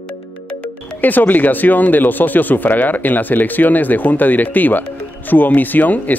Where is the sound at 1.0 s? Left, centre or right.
Left.